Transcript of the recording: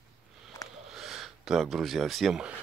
Так, друзья, всем